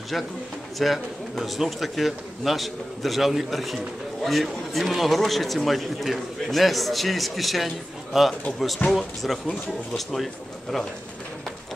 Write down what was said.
Бюджету це знову ж таки наш державний архів. І іменно гроші ці мають піти не з чиїсь кишені, а обов'язково з рахунку обласної ради.